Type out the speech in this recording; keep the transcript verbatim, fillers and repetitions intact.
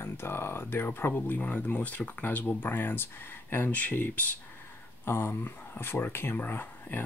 And uh, they are probably one of the most recognizable brands and shapes um, for a camera. And